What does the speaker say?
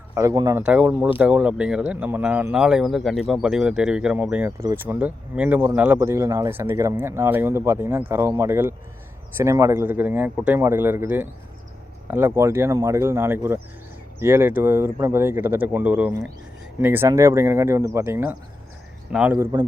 அதுக்குண்டான தகவல், முழு தகவல் அப்படிங்கிறது நம்ம நாளை வந்து கண்டிப்பாக பதிவில் தெரிவிக்கிறோம் அப்படிங்கிறத தெரிவிச்சுக்கொண்டு மீண்டும் ஒரு நல்ல பதிவில் நாளை சந்திக்கிறோமுங்க. நாளை வந்து பார்த்திங்கன்னா கறவை மாடுகள், சினை மாடுகள் இருக்குதுங்க, குட்டை மாடுகள் இருக்குது. நல்ல குவாலிட்டியான மாடுகள் நாளைக்கு ஒரு 7-8 விற்பனை பதிவை கிட்டத்தட்ட கொண்டு வருவோங்க. இன்றைக்கி சண்டே அப்படிங்கிறங்காட்டி வந்து பார்த்திங்கன்னா 4 விற்பனை.